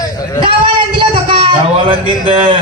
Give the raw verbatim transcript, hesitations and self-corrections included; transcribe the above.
गाववाल्यानं दिलं होतं का? गावाला दिन.